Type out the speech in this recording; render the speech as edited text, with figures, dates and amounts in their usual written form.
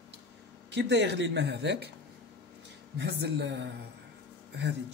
كي بدا يغلي الماء هذاك نهز هذه.